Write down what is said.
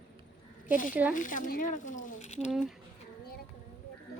കേട്ടിട്ടില്ല.